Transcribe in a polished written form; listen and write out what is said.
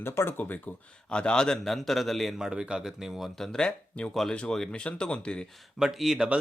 ಪಡ್ಕೋಬೇಕು. ಅದಾದ ನಂತರದಲ್ಲಿ ಏನು ಮಾಡಬೇಕಾಗತ್ತೆ ನೀವು ಅಂತಂದರೆ, ನೀವು ಕಾಲೇಜಿಗೆ ಹೋಗಿ ಅಡ್ಮಿಷನ್ ತೊಗೊತೀರಿ. ಬಟ್ ಈ ಡಬಲ್